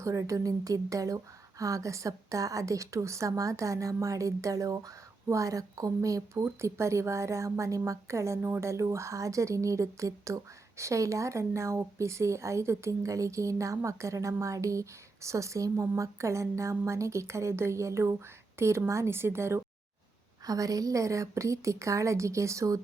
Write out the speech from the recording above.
ಹೊರಟು ನಿಂತಿದ್ದಳು. ಆಗ ಸಪ್ತ ಅದೆಷ್ಟು ಸಮಾಧಾನ ಮಾಡಿದ್ದಳೋ. ವಾರಕ್ಕೊಮ್ಮೆ ಪೂರ್ತಿ ಪರಿವಾರ ಮನೆ ಮಕ್ಕಳ ನೋಡಲು ಹಾಜರಿ ನೀಡುತ್ತಿತ್ತು. ಶೈಲಾರನ್ನ ಒಪ್ಪಿಸಿ 5 ತಿಂಗಳಿಗೆ ನಾಮಕರಣ ಮಾಡಿ ಸೊಸೆ ಮೊಮ್ಮಕ್ಕಳನ್ನ ಮನೆಗೆ ಕರೆದೊಯ್ಯಲು ತೀರ್ಮಾನಿಸಿದರು. ಅವರೆಲ್ಲರ ಪ್ರೀತಿ ಕಾಳಜಿಗೆ ಸೋತು.